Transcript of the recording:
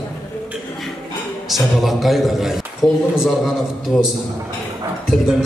Шапалақ қайда, ағайын? Қолдың ұзарғаны құтты болсын. Тілдің.